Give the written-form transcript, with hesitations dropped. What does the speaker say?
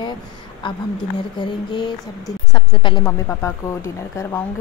अब हम डिनर करेंगे। सब दिन सबसे पहले मम्मी पापा को डिनर करवाऊंगी।